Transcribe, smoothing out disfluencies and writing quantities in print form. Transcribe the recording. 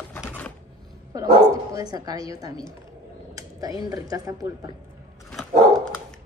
Fue lo más que pude sacar yo también. Está bien rica esta pulpa.